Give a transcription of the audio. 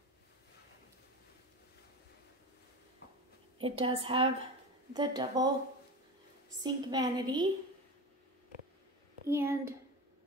It does have the double sink vanity and